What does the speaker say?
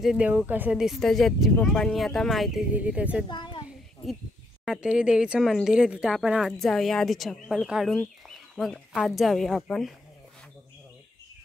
ते देऊळ कसं दिसतं ज्याची पप्पांनी आता माहिती दिली त्याचं. म्हातेरी देवीचं मंदिर आहे, तिथे आपण आत जाऊया. आधी चप्पल काढून मग आत जाऊया आपण.